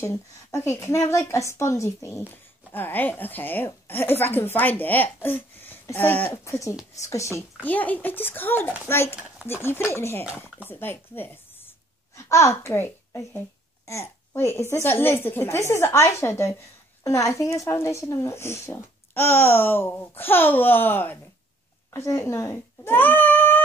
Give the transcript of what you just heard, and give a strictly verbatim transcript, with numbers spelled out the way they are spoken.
Okay, can I have like a spongy thingy? Alright, okay. If I can find it. Uh, It's like pretty squishy. Yeah, I, I just can't, like, you put it in here. Is it like this? Ah, great. Okay. Uh, Wait, is this got lipstick in my this is eyeshadow? No, I think it's foundation. I'm not too sure. Oh, come on. I don't know. I don't No!